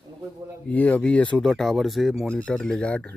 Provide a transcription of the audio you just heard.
ये अभी यशोदा टावर से मॉनिटर लिजार्ड।